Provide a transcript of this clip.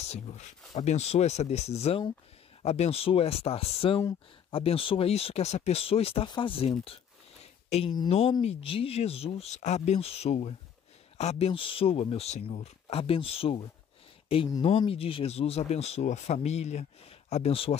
Senhor. Abençoa essa decisão, abençoa esta ação, abençoa isso que essa pessoa está fazendo. Em nome de Jesus, abençoa. Abençoa, meu Senhor, abençoa. Em nome de Jesus, abençoa a família, abençoa.